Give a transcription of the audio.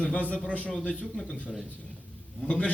Вас запрошував Дацюк на конференцію? Покажіть.